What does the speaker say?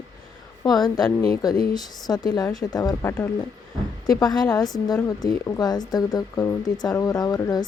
पण त्यांनी कधीही स्वातीला शेतावर पाठवलं नाही. ती पाहायला सुंदर होती. उगाच दगदग करून तिचा ओरावर.